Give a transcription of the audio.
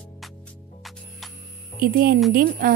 ഇത് എന്റെയും.